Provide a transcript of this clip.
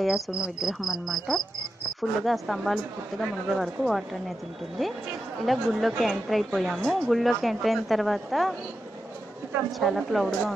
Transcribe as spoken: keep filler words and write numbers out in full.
గయాసుని విగ్రహం అన్నమాట. ఫుల్గా స్తంభాలు పూర్తిగా మునిగే వరకు వాటర్ అనేది ఉంటుంది. ఇలా గుళ్ళోకి ఎంటర్ అయిపోయాము. గుళ్ళోకి ఎంటర్ అయిన తర్వాత చాలా క్లౌడ్గా.